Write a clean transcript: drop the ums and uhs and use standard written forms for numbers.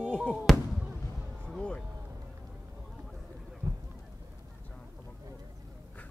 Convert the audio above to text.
すごい。じゃあタバコ。